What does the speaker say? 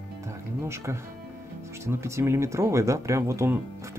Так, немножко. Слушайте, ну 5-миллиметровый, да, прям вот он, в